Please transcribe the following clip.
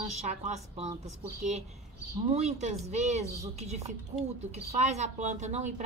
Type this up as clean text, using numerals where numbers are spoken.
Lanchar com as plantas, porque muitas vezes o que dificulta, o que faz a planta não ir para